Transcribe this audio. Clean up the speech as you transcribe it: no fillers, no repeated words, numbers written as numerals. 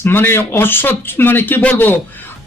মানে অসৎ, মানে কি বলবো,